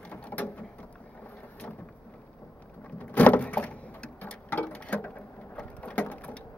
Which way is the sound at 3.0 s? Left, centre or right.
Left.